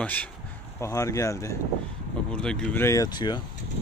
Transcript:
Var. Bahar geldi. Bak burada gübre yatıyor.